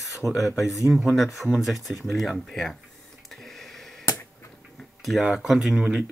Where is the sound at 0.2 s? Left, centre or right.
Centre.